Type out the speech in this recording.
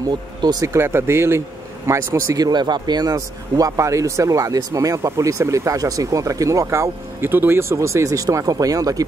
Motocicleta dele, mas conseguiram levar apenas o aparelho celular. Nesse momento, a Polícia Militar já se encontra aqui no local e tudo isso vocês estão acompanhando aqui.